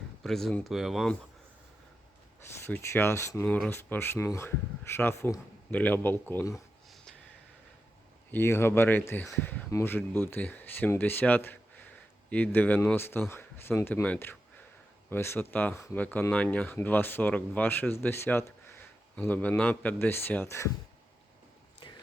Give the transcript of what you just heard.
Презентує вам сучасну розпашну шафу для балкону. Її габарити можуть бути 70 і 90 см. Висота виконання 2,40 2,60, глибина 50.